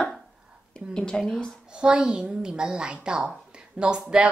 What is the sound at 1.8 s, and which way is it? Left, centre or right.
A child's voice, centre.